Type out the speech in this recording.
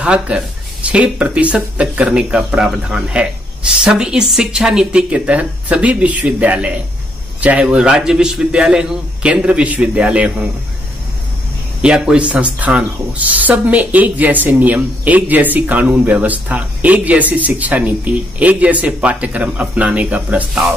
बढ़ाकर 6% तक करने का प्रावधान है। सभी इस शिक्षा नीति के तहत सभी विश्वविद्यालय, चाहे वो राज्य विश्वविद्यालय हो, केंद्र विश्वविद्यालय हो या कोई संस्थान हो, सब में एक जैसे नियम, एक जैसी कानून व्यवस्था, एक जैसी शिक्षा नीति, एक जैसे पाठ्यक्रम अपनाने का प्रस्ताव।